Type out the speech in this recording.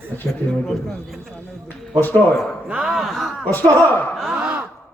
আচ্ছা, কষ্ট হয়? কষ্ট হয়?